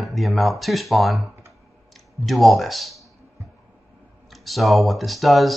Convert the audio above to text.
The amount to spawn, do all this. So what this does